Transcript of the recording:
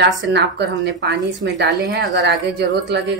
से नाप कर हमने पानी इसमें डाले हैं, अगर आगे जरूरत लगेगा।